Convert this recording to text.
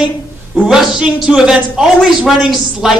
Rushing to events, always running slightly.